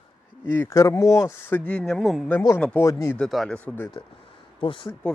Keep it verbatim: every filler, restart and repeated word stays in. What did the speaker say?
І кермо з сидінням. Ну, не можна по одній деталі судити. По, всі, по